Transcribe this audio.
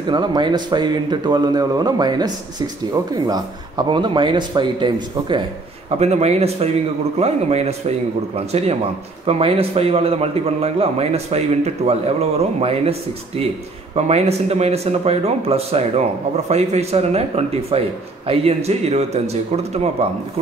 இருக்கனால -5 இன்ட்டு 12 வந்து எவ்வளோன்னா -60. ஓகேங்களா? அப்போ வந்து -5 டைம்ஸ். ஓகே, அப்போ இந்த -5 இங்கே கொடுக்கலாம், இங்கே -5 இங்கே கொடுக்கலாம். சரியாம்மா? இப்போ -5 இதை மல்டி பண்ணலாங்களா? -5 இன்ட்டு 12 எவ்வளோ வரும்? -60. இப்போ minus into minus என்ன ஆகிடும்? ப்ளஸ் ஆகிடும். அப்புறம் 5 5 சார் என்ன? 25. ஐயஞ்சு 25 கொடுத்துட்டோமாப்பா?